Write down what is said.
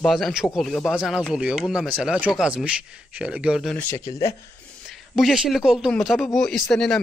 Bazen çok oluyor, bazen az oluyor. Bunda mesela çok azmış. Şöyle gördüğünüz şekilde. Bu yeşillik oldu mu tabi bu istenilen.